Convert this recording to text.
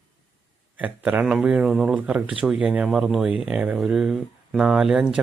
എത്ര എണ്ണം വീണു എന്നുള്ളത് കറക്റ്റ് ചോദിക്കാൻ ഞാൻ മറന്നുപോയി. ഏകദേശം ഒരു 4-5.